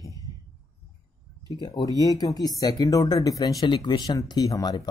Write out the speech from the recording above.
ठीक है। और ये क्योंकि second order differential equation थी हमारे पास।